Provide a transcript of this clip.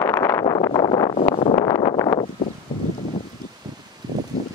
(no speech)